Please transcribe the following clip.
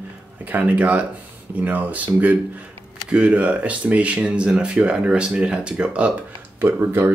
I kind of got, you know, some good estimations, and a few I underestimated had to go up. But